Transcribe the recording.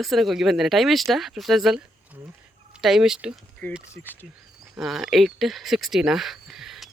ದೇವಸ್ಥಾನಕ್ಕೆ ಹೋಗಿ ಬಂದೇನೆ. Time ಎಷ್ಟಾ proposal? Time ಎಷ್ಟು? 8:16. ಹಾಂ, 8:16.